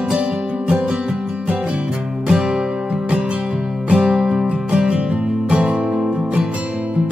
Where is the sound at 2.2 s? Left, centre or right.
Centre.